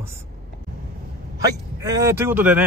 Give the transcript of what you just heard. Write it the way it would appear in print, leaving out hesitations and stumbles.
はい、ということでね。